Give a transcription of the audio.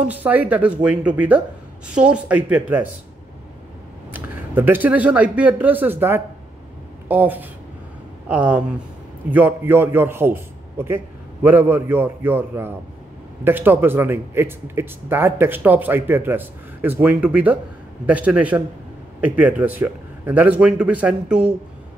Side, that is going to be the source IP address. The destination IP address is that of your house, okay, wherever your desktop is running, it's that desktop's IP address is going to be the destination IP address here, and that is going to be sent to